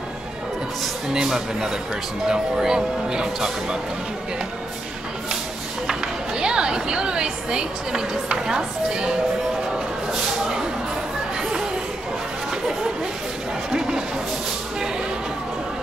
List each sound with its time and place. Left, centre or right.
1.1 s a woman's voice: centre
6.4 s a woman's voice: centre
13.7 s a sound: centre